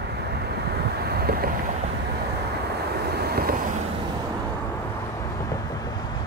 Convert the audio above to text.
(no speech)